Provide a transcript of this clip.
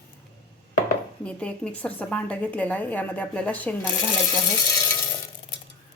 मी ते एक मिक्सरचं भांडं घेतलेलं आहे. यामध्ये आपल्याला शेंगदाणे घालायचे आहेत.